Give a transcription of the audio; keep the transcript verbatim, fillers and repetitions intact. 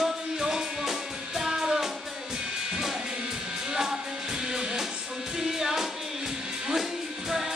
The old one without a face. Play life and feeling so D I E. Repress.